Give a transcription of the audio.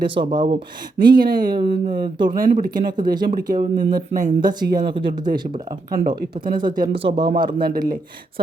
സ്വഭാവം. നീ ഇങ്ങനെ തൊടുന്നതിന് പിടിക്കാനൊക്കെ ദേഷ്യം പിടിക്കാൻ നിന്നിട്ടുണ്ടെങ്കിൽ എന്താ ചെയ്യാന്നൊക്കെ ചൊല്ലി ദേഷ്യപ്പെടുക. കണ്ടോ, ഇപ്പം തന്നെ സത്യേട്ടന്റെ സ്വഭാവം മാറുന്നുണ്ടല്ലേ.